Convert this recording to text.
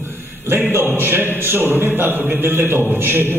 Le ndocce sono nient'altro che delle torce.